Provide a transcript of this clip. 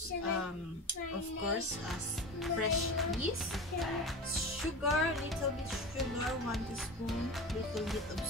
Of course, as fresh yeast, sugar, little bit sugar, 1 teaspoon, little bit of